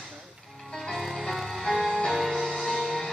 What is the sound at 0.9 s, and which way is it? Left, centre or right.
Music, centre.